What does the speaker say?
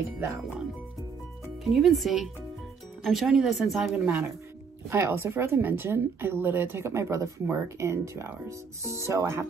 That one. Can you even see? I'm showing you this and it's not even gonna matter. I also forgot to mention, I literally took up my brother from work in 2 hours. So I have